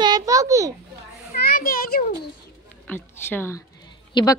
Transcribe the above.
दोगी? हाँ, दे दूंगी। अच्छा, ये।